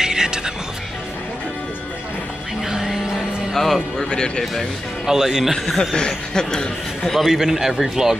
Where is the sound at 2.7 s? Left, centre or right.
Centre.